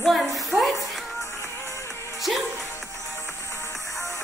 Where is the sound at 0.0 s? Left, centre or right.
Centre.